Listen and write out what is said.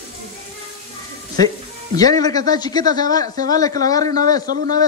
Sí. Jennifer, que está chiquita, se vale que lo agarre una vez, solo una vez.